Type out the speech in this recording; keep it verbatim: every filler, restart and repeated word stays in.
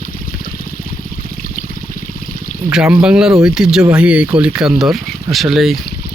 গ্রাম বাংলার ঐতিহ্যবাহী এই কলিকান্দর আসলেই।